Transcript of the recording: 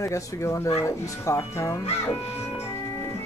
I guess we go into East Clocktown.